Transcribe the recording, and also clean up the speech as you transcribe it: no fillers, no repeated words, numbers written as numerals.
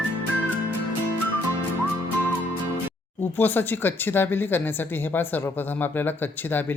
उपवासाची कच्ची दाबेली करण्यासाठी हे पहा, सर्वप्रथम आपल्याला कच्ची दाबेली.